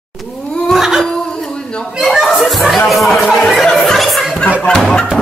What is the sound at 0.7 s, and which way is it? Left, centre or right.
Laughter, centre.